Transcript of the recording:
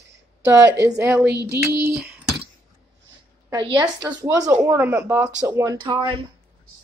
That is LED. Now, yes, this was an ornament box at one time.